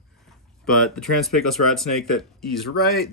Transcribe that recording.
But the Trans-Pecos rat snake that he's right